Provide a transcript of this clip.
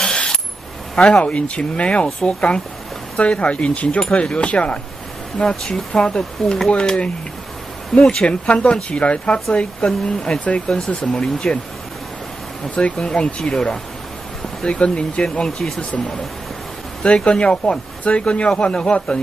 还好引擎没有缩缸，这一台引擎就可以留下来。那其他的部位，目前判断起来，它这一根，哎，这一根是什么零件？我这一根忘记了啦，这一根零件忘记是什么了。这一根要换，这一根要换的话，等。